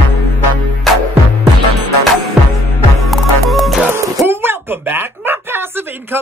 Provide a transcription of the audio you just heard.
Welcome back, my passive income.